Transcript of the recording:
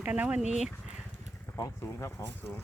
กันนะวันนี้ ของสูงครับของสูง